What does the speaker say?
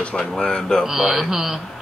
It's like lined up, like.